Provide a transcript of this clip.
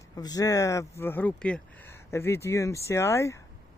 Вже в групі від UMCI.